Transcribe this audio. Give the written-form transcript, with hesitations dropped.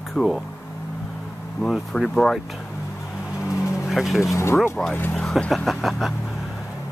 Cool. Moon is pretty bright. Actually, it's real bright.